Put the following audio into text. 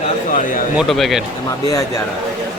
400 વાળી આવે. મોટો પેકેટ. એમાં 2000 આવે.